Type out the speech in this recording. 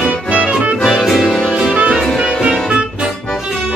(no speech)